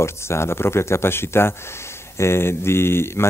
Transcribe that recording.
Forza, alla propria capacità di